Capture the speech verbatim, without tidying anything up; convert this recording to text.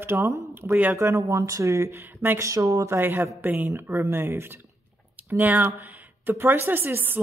On, we are going to want to make sure they have been removed. Now, the process is